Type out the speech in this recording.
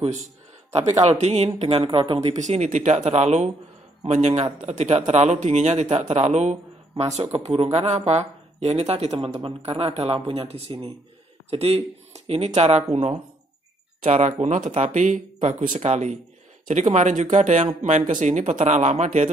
Bagus. Tapi kalau dingin dengan kerodong tipis ini tidak terlalu menyengat, tidak terlalu dinginnya, tidak terlalu masuk ke burung. Karena apa? Ya ini tadi teman-teman, karena ada lampunya di sini. Jadi ini cara kuno tetapi bagus sekali. Jadi kemarin juga ada yang main ke sini, peternak lama, dia itu.